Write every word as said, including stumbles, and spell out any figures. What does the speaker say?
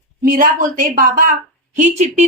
मीरा बोलते, बाबा, ही चिठ्ठी.